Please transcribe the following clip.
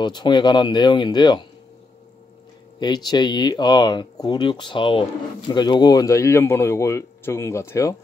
총에 관한 내용인데요. HAER 9645, 그러니까 요거 이제 1년 번호 요걸 적은 것 같아요.